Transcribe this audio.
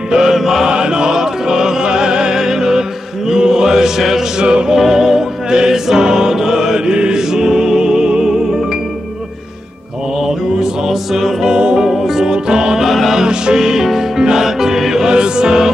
Demain notre reine, nous rechercherons tes ordres du jour. Quand nous en serons au temps d'anarchie, nature sera.